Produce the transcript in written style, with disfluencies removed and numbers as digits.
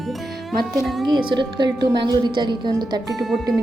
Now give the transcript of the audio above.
ಮತ್ತು ನಮಗೆ Surathkal to Mangalore reach ಆಗಲಿಕ್ಕೆ ಒಂದು 30 to 40.